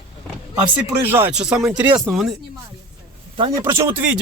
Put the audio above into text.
А всі проїжджають, що саме інтересно, вони. Та ні, при чому тут відео?